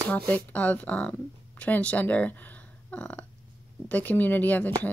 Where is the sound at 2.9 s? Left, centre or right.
Left.